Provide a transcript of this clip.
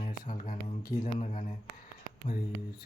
నీరసాలు కానీ ఇంకేదన్నా కానీ మరి.